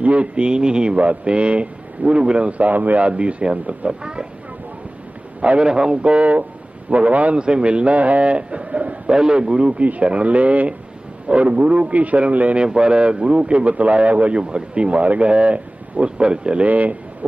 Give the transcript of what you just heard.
ये तीन ही बातें गुरु ग्रंथ साहब में आदि से अंत तक है। अगर हमको भगवान से मिलना है, पहले गुरु की शरण लें और गुरु की शरण लेने पर गुरु के बतलाया हुआ जो भक्ति मार्ग है उस पर चलें।